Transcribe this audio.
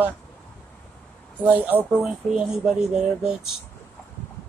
Like Oprah Winfrey, anybody there, bitch?